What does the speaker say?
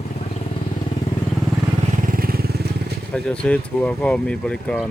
ใครจะซื้อทัวร์ก็มีบริการ